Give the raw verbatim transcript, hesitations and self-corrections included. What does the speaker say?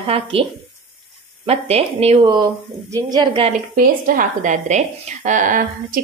ಹಾಕಿ. ಮತ್ತು ನೀವು ginger garlic paste ಹಾಕೋದಾದರೆ.